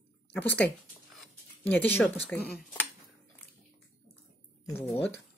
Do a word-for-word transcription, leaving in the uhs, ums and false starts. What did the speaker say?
Опускай. Нет, еще опускай. Вот.